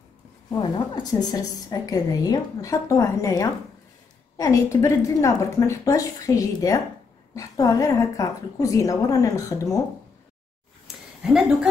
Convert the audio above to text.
Voilà، تنسرس هكذايا، نحطوها هنايا يعني تبرد لنا برك، ما نحطوهاش في فريجيدير، نحطوها غير هكا في الكوزينة ورانا نخدمو. هنا دوكا.